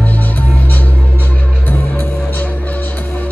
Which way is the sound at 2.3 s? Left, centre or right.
Left.